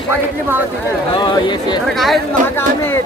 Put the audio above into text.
बघितली भाव तिची. हो, येस. तर काय मागं आम्ही.